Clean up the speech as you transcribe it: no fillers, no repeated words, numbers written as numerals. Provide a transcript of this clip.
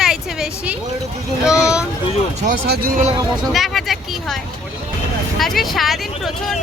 চাইছে বেশি, তো 6-7 জন। দেখা যাক কি হয়। আজকে সারাদিন প্রচন্ড।